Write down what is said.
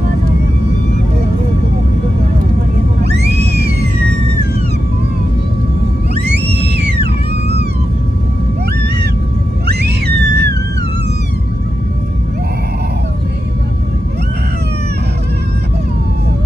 (no speech)